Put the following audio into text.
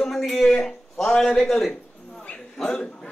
ಮಂದಿಗೆ ಸ್ವಾಳ ಬೇಕಲ್ರಿ, ಹೌದಲ್ರಿ?